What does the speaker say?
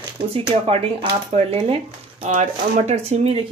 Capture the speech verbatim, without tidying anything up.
उसी के अकॉर्डिंग आप ले लें। और मटर छीमी देखिए।